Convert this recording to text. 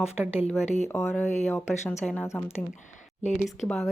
After delivery are A operations అయినా something లేడీస్కి బాగా.